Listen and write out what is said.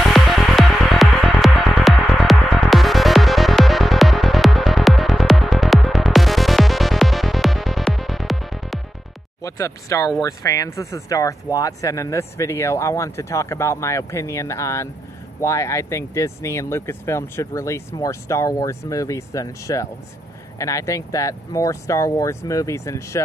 What's up, Star Wars fans? This is Darth Watts, and in this video I want to talk about my opinion on why I think Disney and Lucasfilm should release more Star Wars movies than shows. And I think that more Star Wars movies and shows